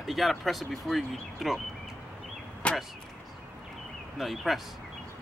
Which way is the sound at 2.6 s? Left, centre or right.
Left.